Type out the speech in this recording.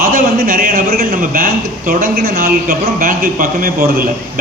அதை வந்து நிறைய நபர்கள் நம்ம பேங்க் தொடங்கின நாளுக்கு அப்புறம் பேங்க்குக்கு பக்கமே போகிறதில்ல.